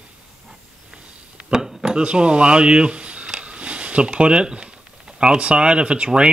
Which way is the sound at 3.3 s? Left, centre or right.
Right.